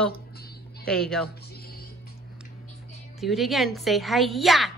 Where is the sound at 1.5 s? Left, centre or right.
Left.